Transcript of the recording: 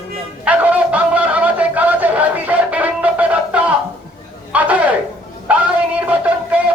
এখনো বাংলার আনাচে কানাচে ফ্যাসিস্টের বিভিন্ন প্রেতাত্মা আছে, তারা এই নির্বাচনকে।